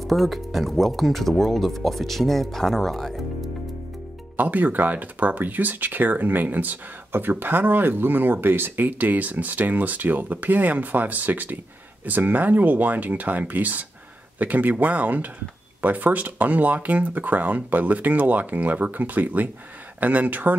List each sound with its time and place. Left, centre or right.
0.0 s speech: centre
4.4 s speech: right